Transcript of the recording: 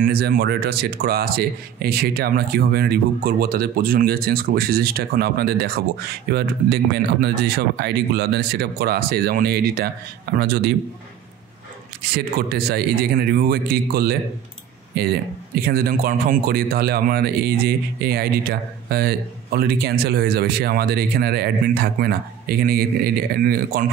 Manager moderator set করা আছে, এই সেটা আমরা কীভাবে রিমুভ করবো, তাদের পজিশনগুলো চেঞ্জ করবো, সেই জিনিসটা এখন আপনাদের দেখাবো। এবার দেখবেন আপনাদের যেসব আইডিগুলো আপনাদের সেট আপ করা আছে, যেমন এই আইডিটা আমরা যদি সেট করতে চাই, এই যে এখানে রিমুভে ক্লিক করলে, এই যে এখানে যদি আমি কনফার্ম করি, তাহলে আমার এই যে এই আইডিটা অলরেডি ক্যান্সেল হয়ে যাবে, সে আমাদের এখানে আর অ্যাডমিন থাকবে না। এখানে কনফার্ম।